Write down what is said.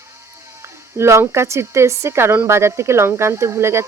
লঙ্কা ছিঁড়তে এসেছি, কারণ বাজার থেকে লঙ্কা আনতে ভুলে গেছি।